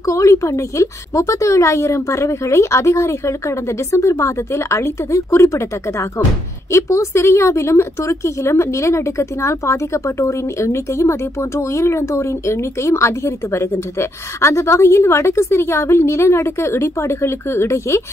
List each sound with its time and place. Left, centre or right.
0.0 s a woman's voice: left